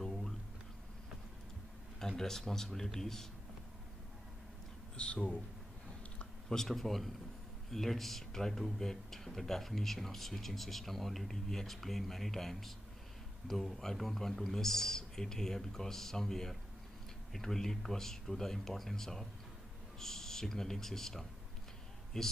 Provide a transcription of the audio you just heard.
Role and responsibilities. So first of all, let's try to get the definition of switching system. Already we explained many times, though I don't want to miss it here because somewhere it will lead to us to the importance of signaling system. A